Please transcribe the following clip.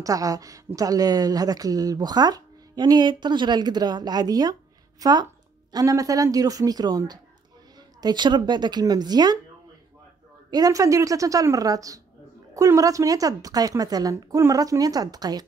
نتاع هذاك البخار، يعني الطنجره القدرة العادية. فأنا مثلا نديرو في ال micro-ondes تيتشرب داك الماء مزيان. إذا فنديرو 3 تاع المرات، كل مرة 8 تاع الدقائق مثلا، كل مرة 8 تاع الدقائق.